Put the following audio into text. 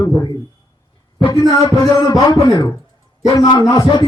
జరిగింది. పెట్టిన ప్రజలను బాగుపడినారు. ఏం నా చేతి.